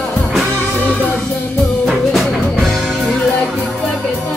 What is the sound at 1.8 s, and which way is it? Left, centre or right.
Music, centre.